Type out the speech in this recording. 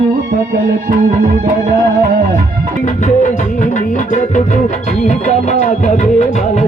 రూపకల చూడరా. ఈ నీ బ్రతుకు ఈ సమాజమే.